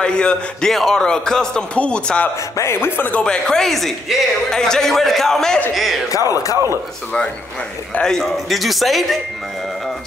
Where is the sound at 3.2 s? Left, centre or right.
Centre.